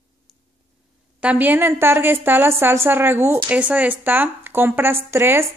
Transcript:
También en Target está la salsa ragú, esa está, compras 3.